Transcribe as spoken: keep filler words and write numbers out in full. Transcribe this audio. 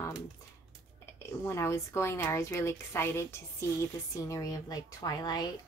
Um, when I was going there, I was really excited to see the scenery of like Twilight.